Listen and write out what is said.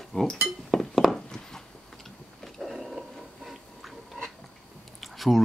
Oh.